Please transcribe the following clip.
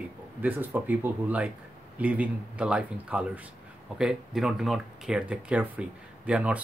People. This is for people who like living the life in colors. Okay, they do not care. They're carefree. They are not.